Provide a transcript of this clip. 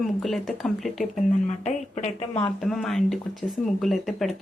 ముగ్గులు అయితే కంప్లీట్ అయిపోయింది అనమాట. ఇప్పుడైతే మా అత్తమ్మ మా ఇంటికి వచ్చేసి ముగ్గులు అయితే పెడుతుంది.